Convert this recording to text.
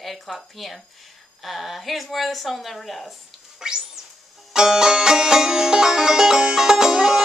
8 o'clock p.m. Here's Where the Soul Never Dies.